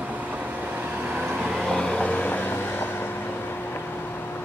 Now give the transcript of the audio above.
(no speech)